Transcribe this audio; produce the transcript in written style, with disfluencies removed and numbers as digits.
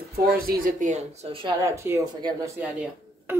Four Z's at the end. So shout out to you for giving us the idea.